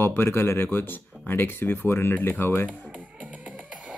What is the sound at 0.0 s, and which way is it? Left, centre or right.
Speech, left.